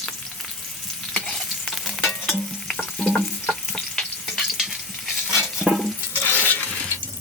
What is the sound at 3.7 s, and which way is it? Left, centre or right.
Frying, centre.